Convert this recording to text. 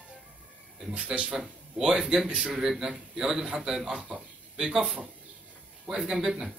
المستشفى وواقف جنب سرير ابنك، يا راجل حتى ان أخطأ بيكفر، واقف جنب ابنك.